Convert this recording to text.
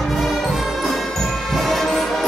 (no speech)